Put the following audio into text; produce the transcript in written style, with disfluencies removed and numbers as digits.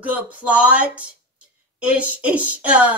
Good plot. It's